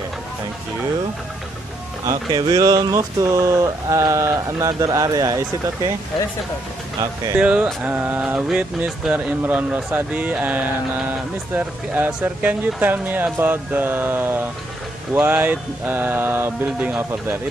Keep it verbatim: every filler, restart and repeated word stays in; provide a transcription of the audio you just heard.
Thank you. Okay, we'll move to uh, another area. Is it okay? Yes, okay. Okay. Still uh, with Mister Imron Rosadi and uh, Mister K- uh, Sir, can you tell me about the white uh, building over there?